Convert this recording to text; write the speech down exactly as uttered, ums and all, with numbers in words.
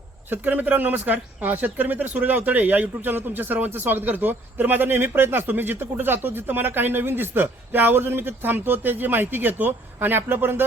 शेतकरी मित्रांनो नमस्कार. अं, शेतकरी मित्र सूरज आवतडे या युट्यूब चॅनल तुमच्या सर्वांचं स्वागत करतो. तर माझा नेहमी प्रयत्न असतो, मी जिथं कुठं जातो, जिथं मला काही नवीन दिसतं ते आवर्जून मी तिथं थांबतो, ते जी माहिती घेतो आणि आपल्यापर्यंत.